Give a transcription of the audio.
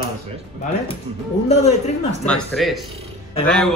Eso es. ¿Vale? Un dado de 3 más 3. Más 3.